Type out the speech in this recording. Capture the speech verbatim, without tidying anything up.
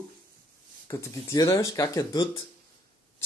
Като ги гледаш как ядат,